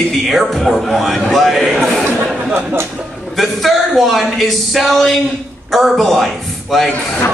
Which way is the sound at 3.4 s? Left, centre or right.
Centre.